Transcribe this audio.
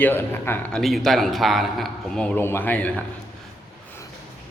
เยอะนะฮะอันนี้อยู่ใต้หลังคานะฮะผมเอาลงมาให้นะฮะ